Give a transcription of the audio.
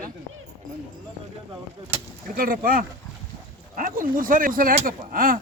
ಹಿಡ್ಕೊಳ್ರಪ್ಪ, ಹಾಕೊಂದು 3 ಸಾರಿ 3 ಸಲ ಹಾಕಪ್ಪ.